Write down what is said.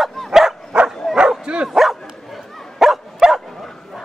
Tschüss.